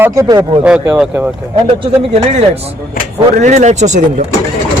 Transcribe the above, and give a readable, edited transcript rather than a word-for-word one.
Occupy అయిపోతుంది. Okay okay okay and వచ్చేసి మీకు LED lights, 4 LED lights వస్తాయి దీంట్లో.